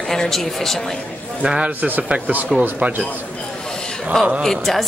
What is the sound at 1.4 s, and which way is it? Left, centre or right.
Speech, right.